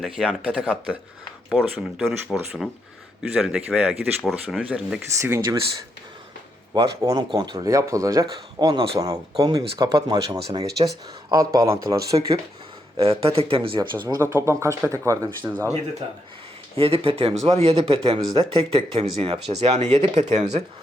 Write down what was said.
Yani petek hattı borusunun dönüş borusunun üzerindeki veya gidiş borusunun üzerindeki sivincimiz var. Onun kontrolü yapılacak. Ondan sonra kombimiz kapatma aşamasına geçeceğiz. Alt bağlantıları söküp petek temizliği yapacağız. Burada toplam kaç petek var demiştiniz abi? 7 tane. 7 peteğimiz var. 7 peteğimizi de tek tek temizliğini yapacağız. Yani 7 peteğimizin